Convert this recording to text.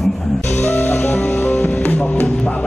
ครับผม ขอบคุณป่า